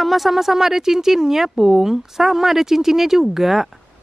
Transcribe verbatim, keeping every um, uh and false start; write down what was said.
Sama-sama ada cincinnya, Pung. Sama ada cincinnya juga.